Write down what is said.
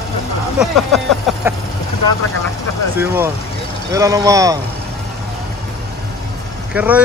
Simón, era nomás. ¿Qué rollo?